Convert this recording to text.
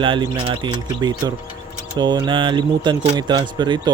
Ilalim ng ating incubator. So nalimutan kong i-transfer ito.